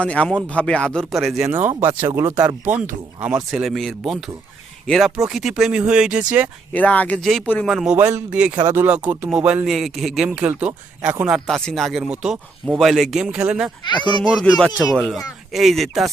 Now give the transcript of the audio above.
এমনভাবে আদর করে যেন বাচ্চাগুলো তার বন্ধু, আমার ছেলে মেয়ের বন্ধু। এরা প্রকৃতিপ্রেমী হয়ে উঠেছে। এরা আগে যেই পরিমাণ মোবাইল দিয়ে খেলাধুলা করতো, মোবাইল নিয়ে গেম খেলতো, এখন আর তাসিন আগের মতো মোবাইলে গেম খেলে না। এখন মুরগির বাচ্চা বললো, এই যে।